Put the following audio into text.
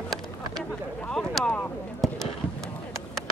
Auch noch.